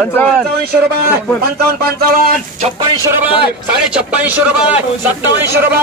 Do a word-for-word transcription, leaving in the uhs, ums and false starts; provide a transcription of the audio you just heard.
पंचावन्नशे रुपये, पंचावन्न पंचावन्न, छप्पनशे रुपये, साडे छप्पनशे रुपये, सत्तावनशे रुपये.